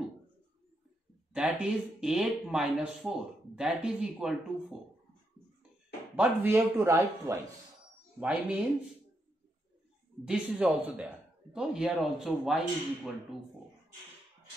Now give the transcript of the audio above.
That is 8 minus 4, that is equal to 4. But we have to write twice. Y means this is also there. So here also y is equal to 4.